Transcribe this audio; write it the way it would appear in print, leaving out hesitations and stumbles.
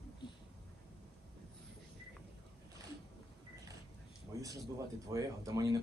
Боюсь розбивати твоє его, та мені не.